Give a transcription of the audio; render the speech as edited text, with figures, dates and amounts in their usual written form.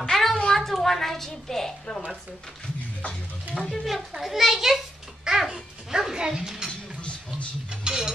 I don't want the one I bit. No, Maxi. Can you give me a plate? Can I just, okay.